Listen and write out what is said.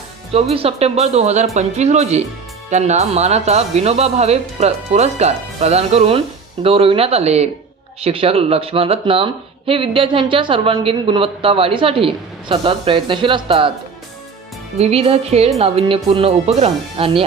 24 September 2025 रोजी त्यांना मानाचा विनोबा भावे पुरस्कार प्रदान करून गौरविण्यात आले. शिक्षक लक्ष्मण रत्नम हे विद्यार्थ्यांच्या सर्वांगीण गुणवत्ता वाढीसाठी सतत प्रयत्नशील असतात. विविध खेळ, नाविन्यपूर्ण उपक्रम आणि